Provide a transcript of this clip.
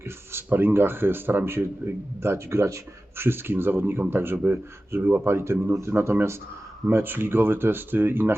W sparingach staramy się dać grać wszystkim zawodnikom tak, żeby łapali te minuty. Natomiast mecz ligowy to jest inna